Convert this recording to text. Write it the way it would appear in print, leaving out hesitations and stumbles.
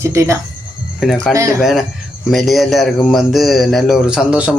பின்ன கண்டிப்பாக என்ன உண்மையிலேயே எல்லாருக்கும் வந்து நல்ல ஒரு சந்தோஷம்.